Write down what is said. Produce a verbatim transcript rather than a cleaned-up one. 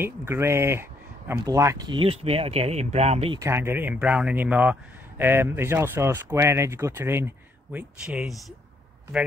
Grey and black. You used to be able to get it in brown, but you can't get it in brown anymore. Um, there's also square edge guttering, which is very